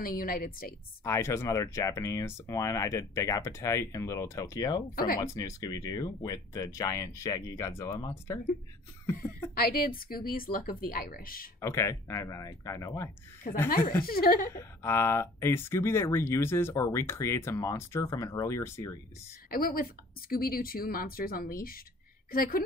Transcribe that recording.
The United States. I chose another Japanese one. I did Big Appetite in Little Tokyo from What's New Scooby-Doo with the giant Shaggy Godzilla monster. I did Scooby's Luck of the Irish. Okay, I know why. Because I'm Irish. A Scooby that reuses or recreates a monster from an earlier series. I went with Scooby-Doo 2 Monsters Unleashed because I couldn't